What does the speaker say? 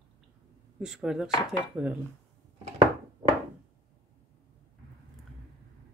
3 bardak şeker koyalım.